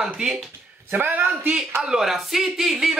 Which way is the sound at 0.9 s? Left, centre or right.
Right.